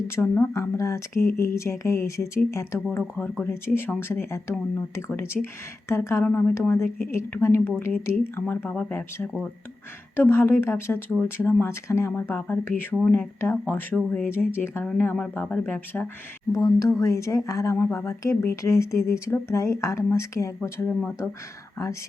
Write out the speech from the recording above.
জন্য আমরা আজকে এই জায়গায় এসেছি, এত বড় ঘর করেছি, সংসারে এত উন্নতি করেছি। তার কারণ আমি তোমাদেরকে একটুখানি বলে দিই, আমার বাবা ব্যবসা করতো, তো ভালোই ব্যবসা চলছিল। মাঝখানে আমার বাবার ভীষণ একটা অসুখ হয়ে যায়, যে কারণে আমার বাবার ব্যবসা বন্ধ হয়ে যায়। আর আমার বাবাকে বেড রেস্ট দিয়ে দিয়েছিলো প্রায় 8 মাস কি 1 বছরের মতো। আর।